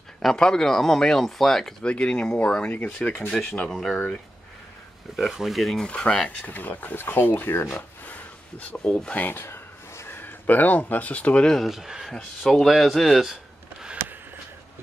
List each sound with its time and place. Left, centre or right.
0.2 s speech: centre
3.1 s speech: centre
5.1 s speech: centre
5.9 s speech: centre; by 7.8 s left
8.0 s a sound: left
8.7 s speech: centre
11.4 s speech: centre
12.1 s speech: centre